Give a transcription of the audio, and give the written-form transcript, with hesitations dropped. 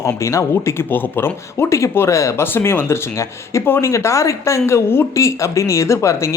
அப்படின்னா ஊட்டிக்கு போக போகிறோம். ஊட்டிக்கு போகிற பஸ்ஸுமே வந்துருச்சுங்க. இப்போ நீங்கள் டேரெக்டாக இங்கே ஊட்டி அப்படின்னு எதிர்பார்த்தீங்க.